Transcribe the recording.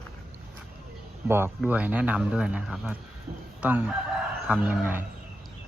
บอกด้วยแนะนำด้วยนะครับ ว่า ต้อง ทำยังไง